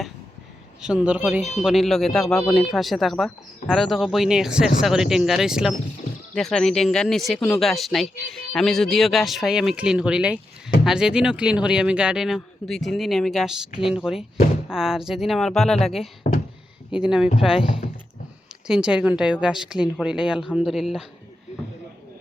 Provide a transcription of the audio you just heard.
সুন্দর করে বনির লগে থাকবা, বনির পাশে থাকবা। আরও দেখো বইনে একসা একসা করে ডেঙ্গা রইছিলাম, দেখলানি ডেঙ্গার নিচে কোনো গাছ নাই। আমি যদিও গাছ পাই আমি ক্লিন করিলাই, আর যেদিনও ক্লিন করি আমি গার্ডেনও 2-3 দিনে আমি গাছ ক্লিন করি। আর যেদিন আমার ভালো লাগে এদিন আমি প্রায় 3-4 ঘন্টায়ও গাছ ক্লিন করিলাই আলহামদুলিল্লাহ।